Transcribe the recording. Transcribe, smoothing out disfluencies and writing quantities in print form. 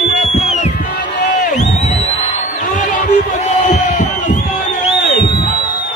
Where Palestine is. I don't even know where Palestine is.